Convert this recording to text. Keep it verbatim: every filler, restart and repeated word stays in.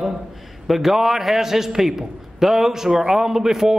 them. But God has His people, those who are humble before